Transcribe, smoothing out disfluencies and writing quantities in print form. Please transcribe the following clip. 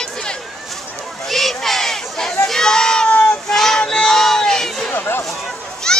Defense! Let's go, Connor!